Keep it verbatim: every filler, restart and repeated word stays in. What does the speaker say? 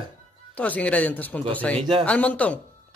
Todos los ingredientes juntos ahí. Cocinilla. Al montón.